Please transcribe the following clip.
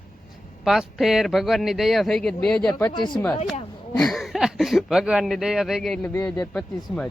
Pass ફેર ભગવાનની દયા થઈ ગઈ 2025માં. ભગવાનની દયા થઈ ગઈ એટલે 2025માં.